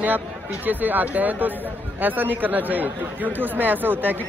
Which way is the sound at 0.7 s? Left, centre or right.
Right.